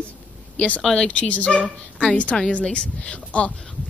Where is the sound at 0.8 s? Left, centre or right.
Centre.